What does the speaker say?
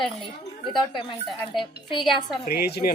అండి, without payment అంటే free gas.